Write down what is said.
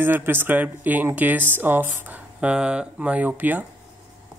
These are prescribed in case of myopia.